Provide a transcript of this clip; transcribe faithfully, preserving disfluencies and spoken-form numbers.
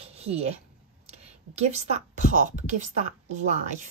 Here gives that pop, gives that life.